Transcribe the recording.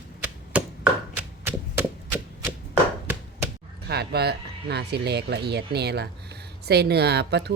คาดว่าน่าสิแหลกละเอียดแน่ล่ะ ใส่เนื้อปลาทู